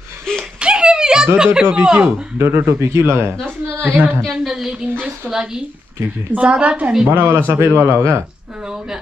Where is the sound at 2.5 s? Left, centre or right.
Right.